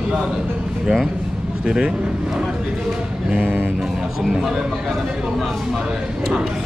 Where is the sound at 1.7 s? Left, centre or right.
Right.